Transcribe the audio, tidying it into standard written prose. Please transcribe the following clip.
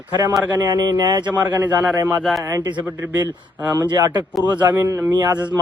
खऱ्या मार्गाने आणि न्यायाच्या मार्गाने जाणार आहे. माझा अँटिसिपेटरी बेल म्हणजे अटकपूर्व जामीन मी आजच.